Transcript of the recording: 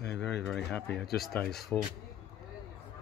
They're very, very happy. It just stays full.